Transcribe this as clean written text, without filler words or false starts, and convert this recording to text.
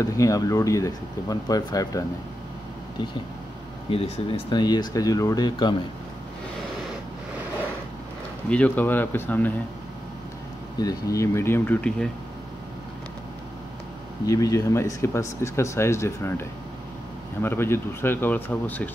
देखें आप लोड ये देख सकते हैं 1.5 टन है, ठीक है। ये देख सकते हैं इस तरह ये इसका जो लोड है कम है। ये जो कवर आपके सामने है ये देखें, ये मीडियम ड्यूटी है। ये भी जो है इसके पास इसका साइज़ डिफरेंट है। हमारे पास जो दूसरा कवर था वो 6।